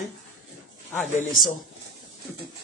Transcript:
Àdẹ̀ lè sọ.